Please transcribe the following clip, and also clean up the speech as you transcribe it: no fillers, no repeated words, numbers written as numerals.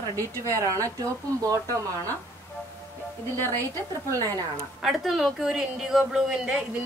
Ready to wear ആണ്. ടോപ്പും ബോട്ടവുമാണ്. ഇതിന്റെ റേറ്റ് 999 ആണ്. അടുത്ത് നോക്കി ഒരു ഇൻഡിഗോ ബ്ലൂവിന്റെ ഇതിന്റെ.